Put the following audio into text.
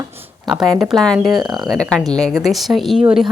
അപ്പോൾ എന്റെ പ്ലാന്റ് കണ്ടില്ലേ, ഏകദേശം ഈ ഒരു